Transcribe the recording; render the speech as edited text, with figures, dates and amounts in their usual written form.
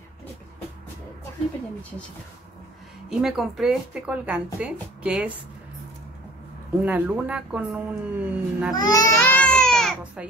Vaya para allá, mi chanchito. Y me compré este colgante que es una luna con una piedra de esta rosadita.